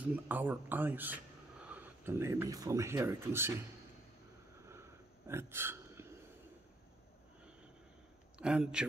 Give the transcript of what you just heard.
In our eyes. Then maybe from here you can see it. And.